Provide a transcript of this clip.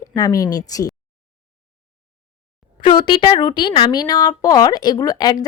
নামিয়ে নিচ্ছি। প্রতিটা রুটি নামিয়ে নেওয়ার পর এগুলো এক